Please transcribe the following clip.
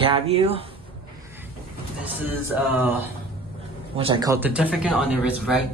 Have you? This is what I call certificate on the right.